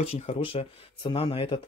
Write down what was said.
Очень хорошая цена на этот.